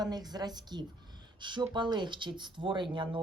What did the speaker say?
Зразків, що полегшить створення.